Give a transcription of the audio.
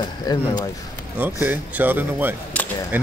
And my wife. Okay, child and a wife. Yeah. And